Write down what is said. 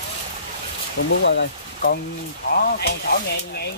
Con bước qua coi. Con thỏ ngang ngang.